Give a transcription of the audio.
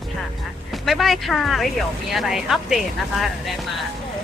ค่ะบ๊ายบายค่ะไว้เดี๋ยวมีอะไรอัปเดตนะคะเดี๋ยวแดนมา